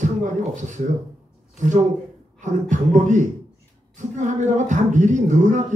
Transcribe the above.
상관이 없었어요. 부정하는 방법이 투표함에다가 다 미리 넣어놨기.